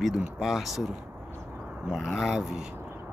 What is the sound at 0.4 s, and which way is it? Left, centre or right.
Speech, centre.